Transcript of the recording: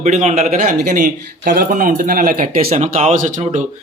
విడిగా ఉండాలి కదా, అందుకని కదలకుండా ఉంటుందని అలా కట్టేశాను. కావాల్సి వచ్చినప్పుడు.